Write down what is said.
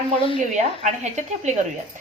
मळून घेऊया आणि ह्याचे थेपले करूयात.